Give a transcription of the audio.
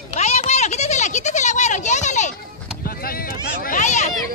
Vaya, güero, quítesela, quítesela, güero, llégale. Vaya.